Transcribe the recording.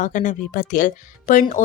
வாகன விபத்தில் பெண்.